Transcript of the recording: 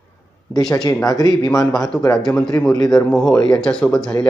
देशाचे नागरी विमान वाहतूक राज्यमंत्री मुरलीधर मोहोळ यांच्यासोबत झालेल्या.